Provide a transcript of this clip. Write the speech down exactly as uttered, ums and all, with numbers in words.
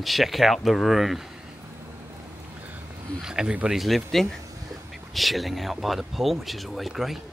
Check out the room. Everybody's lived in. People chilling out by the pool, which is always great.